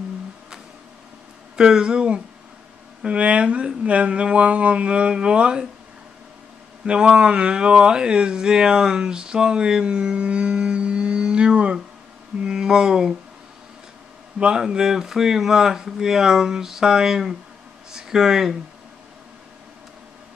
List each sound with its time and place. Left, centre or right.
1.6 s speech: centre
6.9 s speech: centre
14.4 s speech: centre